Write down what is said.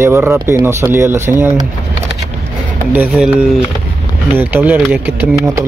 Rápido y no salía la señal desde el tablero, ya que este mismo tablero.